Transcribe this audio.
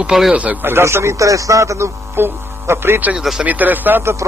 Upalio za A da sam interesantan u pričanju, da sam interesantan.